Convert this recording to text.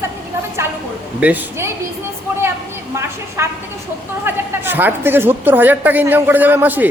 আপনি কিভাবে চালু করবেন। বেশ। যেই বিজনেস করে আপনি মাসে 60 থেকে 70 হাজার টাকা, 60 থেকে 70 হাজার টাকা ইনকাম করা যাবে মাসে।